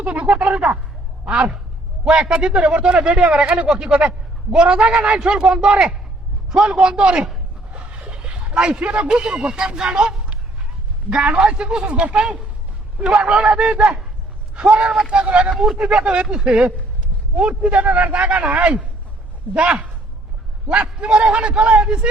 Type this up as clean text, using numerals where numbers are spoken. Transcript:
গোসল করতে পারি না। আর কয়েকটা দিন ধরে বর্তমানে বেরিয়ে আমার খালি কি কথা গরো জায়গা নাই, শোল গন্ধ রে, শোল গন্ধ রে। নাই সেটা গোসল করতাম, গানো গানো আছে গোসল করতাম। সরের বাচ্চাগুলো মূর্তি দেখে হইতেছে, মূর্তি দেখার জায়গা নাই। যা লাত্তি মারে ওখানে চলে দিছি।